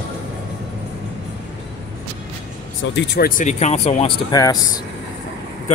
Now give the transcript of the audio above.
So Detroit City Council wants to pass.